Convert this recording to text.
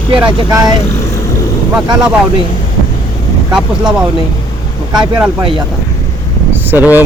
पेरायचे काय, मकाला भाव नाही, कापूसला भाव नाही, मग काय पेरायला पाहिजे आता? सर्व.